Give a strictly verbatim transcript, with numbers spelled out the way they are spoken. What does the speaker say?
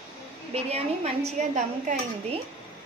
బిర్యానీ మంచిగా దమ్కైంది.